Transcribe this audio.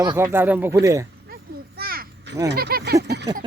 Khop ta dam pukule.